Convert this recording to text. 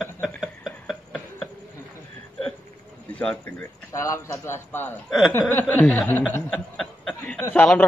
Disyuting rek. Salam satu aspal. Salam.